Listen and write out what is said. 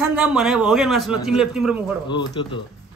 जाम भने हो कि मासु? तिमीले तिम्रो मुखबाट हो त्यो त।